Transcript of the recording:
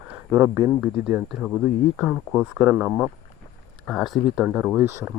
ಇವರ ಬೆನ್ನು ಬಿದ್ದಿದೆ ಅಂತ ಹೇಳ್ಬೋದು. ಈ ಕಾರಣಕ್ಕೋಸ್ಕರ ನಮ್ಮ RCB ತಂಡ ರೋಹಿತ್ ಶರ್ಮಾ.